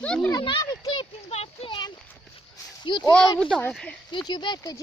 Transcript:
Sutra novi klip izbacujem. Ovo da. YouTuberka.